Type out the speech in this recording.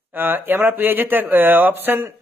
আমরা পেয়ে যেতে অপশন।